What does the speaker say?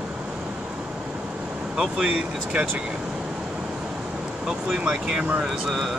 Hopefully it's catching it. Hopefully my camera is